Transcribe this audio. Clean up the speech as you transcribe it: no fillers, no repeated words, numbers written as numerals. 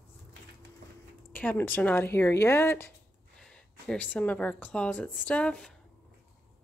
Cabinets are not here yet. Here's some of our closet stuff.